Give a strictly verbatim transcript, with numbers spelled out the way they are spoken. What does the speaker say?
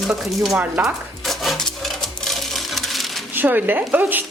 Bakın yuvarlak. Şöyle ölç.